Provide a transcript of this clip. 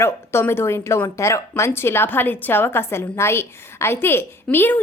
తొమ్మిదో ఇంట్లో ఉంటారు. మంచి లాభాలు ఇచ్చే అవకాశాలున్నాయి. అయితే మీరు